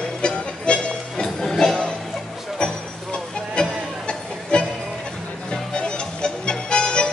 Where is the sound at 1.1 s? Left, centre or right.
Centre.